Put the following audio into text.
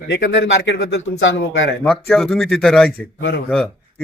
एकंदरीत मार्केट बद्दल तुमचा अनुभव काय राहील? मागच्या तुम्ही तिथं राहायचे. बरोबर.